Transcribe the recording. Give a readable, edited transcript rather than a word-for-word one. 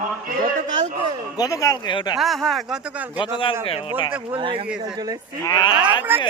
গতকালকে। গতকালকে ওটা। হ্যাঁ হ্যাঁ, গতকালকে। গতকালকে ওটা। বলতে ভুল হয়ে গিয়েছে। চলে এসেছি। আর আজকে।